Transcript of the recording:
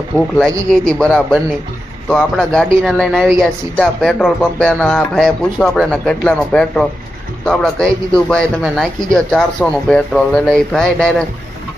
ભૂખ લાગી ગઈ હતી બરાબરની. તો આપણા ગાડીને લઈને આવી ગયા સીધા પેટ્રોલ પંપે અને આ ભાઈએ પૂછ્યું આપણે કેટલાનું પેટ્રોલ, તો આપણે કહી દીધું, ભાઈ, તમે નાખી દો 400નું પેટ્રોલ. એટલે એ ભાઈ ડાયરેક્ટ.